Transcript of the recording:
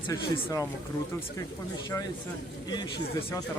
36 рамок рутовських поміщається і 60.